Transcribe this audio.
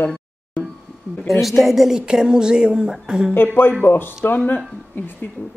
Stedelijk Museum. E poi Boston Institute.